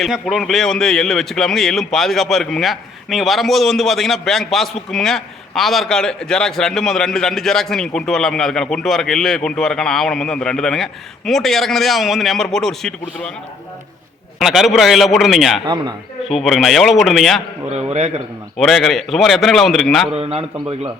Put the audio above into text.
குடோனுக்குள்ளேயே வந்து எள்ளு வச்சுக்கலாமுங்க. எள்ளும் பாதுகாப்பாக இருக்குமுங்க. நீங்கள் வரும்போது வந்து பார்த்தீங்கன்னா பேங்க் பாஸ்புக்குமுங்க, ஆதார் கார்டு ஜெராக்ஸ் ரெண்டும், அந்த ரெண்டு ரெண்டு ஜெராக்ஸும் நீங்கள் கொண்டு வரலாமுங்க. அதுக்கான கொண்டு வர எள்ளு கொண்டு வரக்கான ஆவணம் வந்து அந்த ரெண்டு தானுங்க. மூட்டை இறக்குனதே அவங்க வந்து நம்பர் போட்டு ஒரு ஷீட் கொடுத்துருவாங்க. ஆனால் கருப்பு ரகையில் போட்டிருந்தீங்க? ஆமாண்ணா. சூப்பருங்கண்ணா. எவ்வளோ போட்டிருந்தீங்க? ஒரு ஏக்கர் இருக்குண்ணா. ஒரே ஏக்கர். சுமார் எத்தனை கிலோ வந்திருக்குண்ணா? ஒரு 450 கிலோ.